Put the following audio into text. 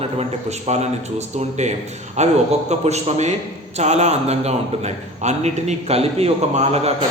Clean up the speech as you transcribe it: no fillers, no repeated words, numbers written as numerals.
ఉన్నటువంటి పుష్పాలని చూస్తుంటే అవి ఒక్కొక్క పుష్పమే చాలా అందంగా ఉంటున్నాయి. అన్నిటినీ కలిపి ఒక మాలగా.